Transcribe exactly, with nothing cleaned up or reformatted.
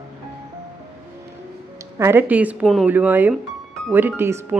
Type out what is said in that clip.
അര ടീസ്പൂൺ ഉലുവായും ഒരു ടീസ്പൂൺ.